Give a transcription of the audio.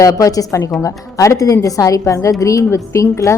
Purchase பண்ணிக்கோங்க. அடுத்தது இந்த சாரீ பாருங்கள், க்ரீன் வித் பிங்க்கில்.